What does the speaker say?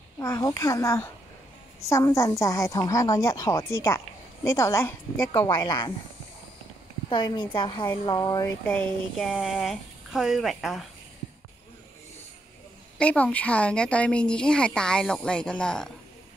哇，好近啊！深圳就係同香港一河之隔，呢度呢，一個圍欄，對面就係內地嘅區域啊。呢埲牆嘅對面已經係大陸嚟㗎啦。